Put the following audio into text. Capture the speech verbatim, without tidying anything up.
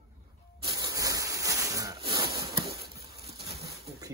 All right. We'll keep